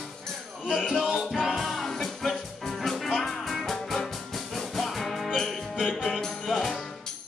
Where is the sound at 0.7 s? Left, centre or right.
Centre.